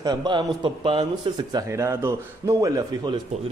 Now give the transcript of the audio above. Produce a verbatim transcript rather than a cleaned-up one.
Vamos, papá, no seas exagerado. No huele a frijoles podridos.